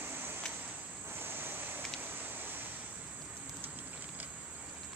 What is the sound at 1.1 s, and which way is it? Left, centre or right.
Waves, right.